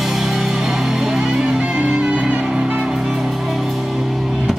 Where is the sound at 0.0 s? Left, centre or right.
Centre; by 2.4 s right.